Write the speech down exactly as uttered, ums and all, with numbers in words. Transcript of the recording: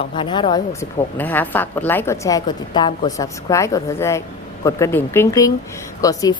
สองพันห้าร้อยหกสิบหก นะคะ ฝากกดไลค์ กดแชร์ กดติดตาม กด subscribe กดหัวใจ กดกระดิ่งกริ๊งกริ๊งกด see.